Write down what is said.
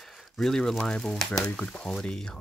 Really reliable, very good quality.